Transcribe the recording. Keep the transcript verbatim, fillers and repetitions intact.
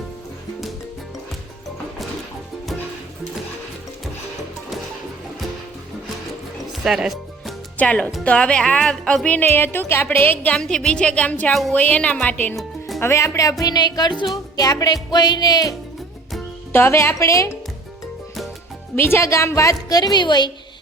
સરસ. ચાલો, તો હવે આ અભિનય હતું કે આપણે એક ગામથી બીજે ગામ જવું હોય એના માટેનું. હવે આપણે અભિનય કરશું કે આપણે કોઈને, તો હવે આપણે બીજા ગામ વાત કરવી હોય.